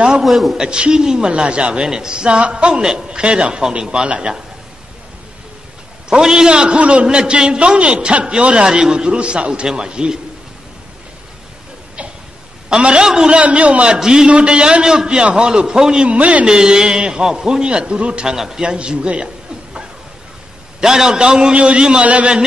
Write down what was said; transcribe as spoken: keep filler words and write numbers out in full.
ရားပွဲကို အချီးနှီးမလာကြဘဲနဲ့ စာအုပ်နဲ့ခဲတံဖောင်တိန်ပါလာကြ။ ဘုန်းကြီးက အခုလို နှစ်ကြိမ်သုံးကြိမ်ထပ်ပြောတာတွေကို သူတို့စာအုပ်ထဲမှာရေး။ အမရပူရမြို့မှာ ဒီလိုတရားမျိုးပြန်ဟောလို့ ဘုန်းကြီးမေ့နေရင် ဟော ဘုန်းကြီးက သူတို့ထံကပြန်ယူခဲ့ရ။ ဒါကြောင့် တောင်ငူမြို့ကြီးမှာလည်းပဲ။